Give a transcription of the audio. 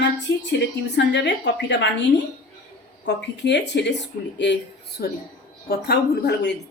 বানাচ্ছি, ছেলে টিউশন যাবে, কফিটা বানিয়ে নিই। কফি খেয়ে ছেলে স্কুলে, সরি, কথাও ভুলভাল করে দিচ্ছি।